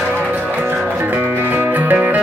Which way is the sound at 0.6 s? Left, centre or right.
Right.